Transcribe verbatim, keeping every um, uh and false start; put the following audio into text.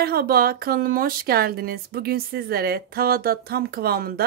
Merhaba, kanalıma hoş geldiniz. Bugün sizlere tavada tam kıvamında